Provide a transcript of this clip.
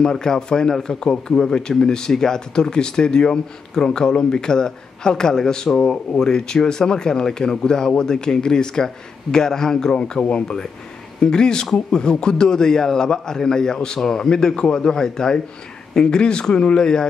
Markaa finalka koobkii UEFA Champions League Ataturk Stadium, garoonka Olombikada, halkaa laga soo wareejiyo, islamarkaana la keeno gudaha wadanka Ingiriiska, gaar ahaan garoonka Wembley. Ingiriisku wuxuu ku doodayaa laba arin ayaa u sababa. Midda koowaad waxay tahay Ingiriisku inuu leeyahay.